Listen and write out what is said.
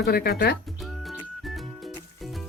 করে কাটা।